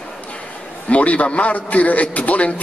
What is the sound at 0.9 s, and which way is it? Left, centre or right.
A man's voice, left.